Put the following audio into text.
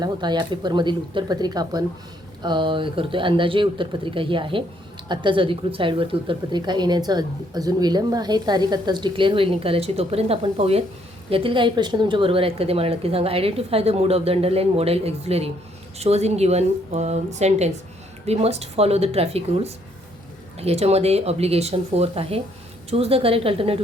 होता. या पेपरमधील उत्तरपत्रिका आपण करतोय. अंदाजे उत्तरपत्रिका ही आहे. आत्ताच अधिकृत साईटवरती उत्तरपत्रिका येण्याचा अजून विलंब आहे. तारीख आत्ताच डिक्लेअर होईल निकालाची, तोपर्यंत आपण पाहूयात. यातील काही प्रश्न तुमच्या बरोबर आहेत का ते मला नक्की सांगा. Identify the mood of the underlined modal auxiliary shows in given sentence. We must follow the traffic rules. याच्यामध्ये ऑब्लिगेशन फोर्थ आहे. Choose the correct alternative.